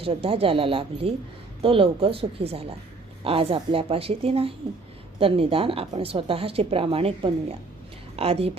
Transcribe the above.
श्रद्धा ज्याला लाभली तो लवकर सुखी झाला. आज आपल्यापाशी ती नाही तर निदान आपण स्वतःशी प्रामाणिक बनूया. आधी.